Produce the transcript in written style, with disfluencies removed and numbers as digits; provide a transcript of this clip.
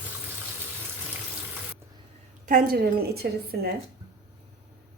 Tenceremin içerisine